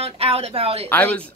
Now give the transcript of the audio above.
Out about it.